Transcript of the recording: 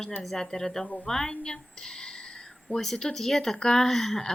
Можна взяти редагування. Ось і тут є така.